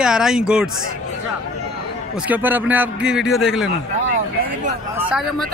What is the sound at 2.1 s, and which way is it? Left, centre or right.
Speech, centre.